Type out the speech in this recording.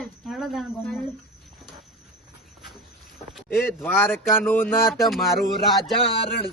હેડો તાણ ગામમાં. એ દ્વારકાનો નાથ મારો રાજા રણ.